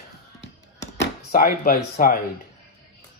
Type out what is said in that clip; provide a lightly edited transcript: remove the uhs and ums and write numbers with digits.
Side by side.